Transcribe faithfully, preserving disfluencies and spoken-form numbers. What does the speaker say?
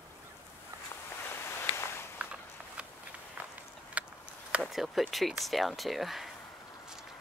But he'll put treats down too.